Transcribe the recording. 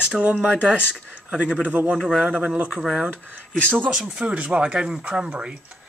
Still on my desk, having a bit of a wander around, having a look around. He's still got some food as well. I gave him cranberry.